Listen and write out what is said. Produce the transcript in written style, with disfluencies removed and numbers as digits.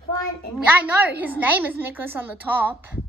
I know, his name is Nicholas on the top.